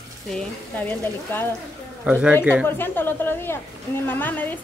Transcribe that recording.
Sí, está bien delicada. O sea que 30% el otro día, mi mamá me dice.